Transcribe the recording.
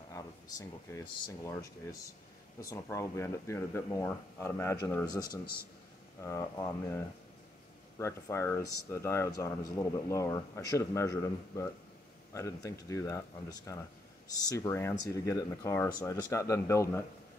Out of the single case, single large case. This one will probably end up doing a bit more. I'd imagine the resistance on the rectifiers, the diodes on them, is a little bit lower. I should have measured them, but I didn't think to do that. I'm just kind of super antsy to get it in the car, so I just got done building it.